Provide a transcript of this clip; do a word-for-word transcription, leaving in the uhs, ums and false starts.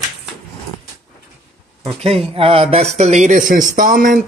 Okay, uh, that's the latest installment.